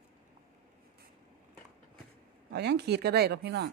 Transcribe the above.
เอาหยังขีดก็ได้ดอกพี่น้อง